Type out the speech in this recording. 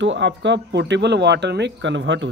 तो आपका portable water में कन्वर्ट हो।